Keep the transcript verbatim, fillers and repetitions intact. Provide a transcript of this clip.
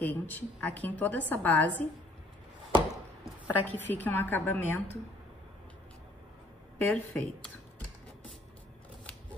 Quente aqui em toda essa base, para que fique um acabamento perfeito.